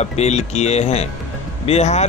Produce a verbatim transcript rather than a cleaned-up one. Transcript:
Appeal किए हैं। बिहार।